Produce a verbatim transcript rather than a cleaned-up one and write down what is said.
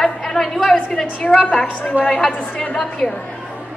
And I knew I was going to tear up actually when I had to stand up here.